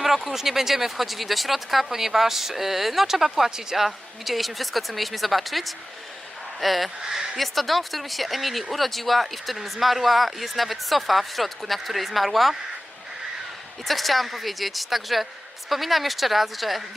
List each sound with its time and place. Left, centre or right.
0.3 s speech: centre
7.0 s speech: centre
7.3 s speech: centre
13.8 s speech: centre